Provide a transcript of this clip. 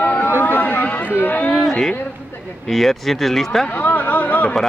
Sí. ¿Sí? ¿Y ya te sientes lista? ¿Preparada?